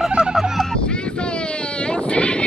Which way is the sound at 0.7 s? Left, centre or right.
Left.